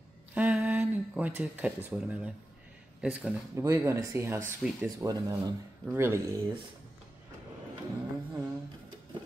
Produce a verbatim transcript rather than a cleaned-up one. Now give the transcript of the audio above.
I'm going to cut this watermelon. It's gonna, we're gonna see how sweet this watermelon really is. Mm-hmm.